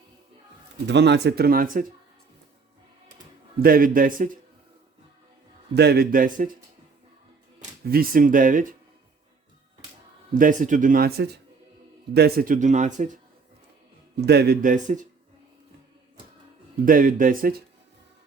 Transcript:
12, 13, 9, 10, 9, 10, 8, 9, 10, 11, 10, 11, 9, 10, 9, 10.